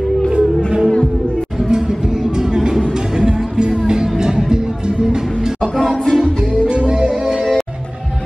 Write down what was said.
I got to get away.